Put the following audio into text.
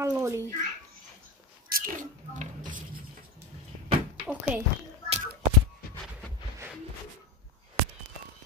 Loli. אוקיי.